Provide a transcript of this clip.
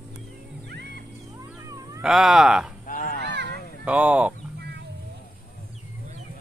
Ah. Sok.